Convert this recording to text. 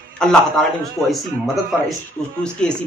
अल्लाह ताला ने उसको ऐसी मदद उसकी ऐसी।